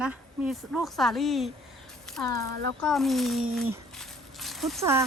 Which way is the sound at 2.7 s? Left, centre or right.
Centre.